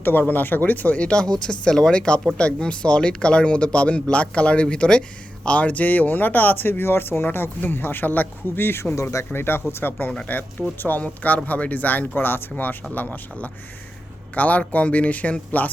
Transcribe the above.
পারবেন আশা করি। সো এটা হচ্ছে সালোয়ারের কাপড়টা একদম সলিড কালারের মধ্যে পাবেন, ব্ল্যাক কালারের ভিতরে। আর যে ওড়নাটা আছে ভিউয়ার্স, ওড়নাটাও কিন্তু মাশাআল্লাহ খুবই সুন্দর। দেখেন এটা হচ্ছে আপনার ওড়নাটা এত চমৎকারভাবে ডিজাইন করা আছে, মাশাআল্লাহ মাশাআল্লাহ। Colour combination plus.